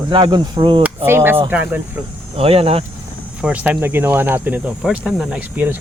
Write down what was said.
Dragon fruit. Same as dragon fruit. Oh, yan ha. First time na ginawa natin ito. First time na na-experience.